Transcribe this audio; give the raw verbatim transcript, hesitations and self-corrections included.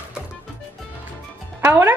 Ahora